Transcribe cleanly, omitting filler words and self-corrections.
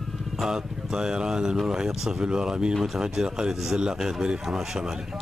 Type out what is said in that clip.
الطيران المروحي يقصف بالبراميل المتفجرة قرية الزلاقية بريف حماة الشمالي.